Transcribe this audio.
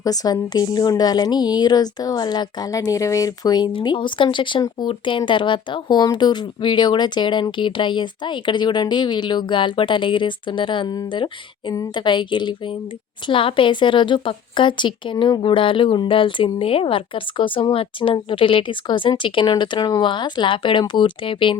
ఒక సొంత ఇల్లు ఉండాలని ఈ రోజుతో వాళ్ళ కల నెరవేరిపోయింది. హౌస్ కన్స్ట్రక్షన్ పూర్తి అయిన తర్వాత home tour video కూడా చేయడానికి ట్రై చేస్తా. ఇక్కడ చూడండి, వీళ్ళు గాలిపటాలు ఎగిరేస్తున్నారు అందరూ, ఎంత పైకి వెళ్ళిపోయింది. స్లాబ్ వేసే రోజు పక్కా చికెన్ గుడాలు ఉండాల్సిందే. వర్కర్స్ కోసం, వచ్చిన రిలేటివ్స్ కోసం చికెన్ వండుతున్నాడు. స్లాబ్ వేయడం పూర్తి అయిపోయింది.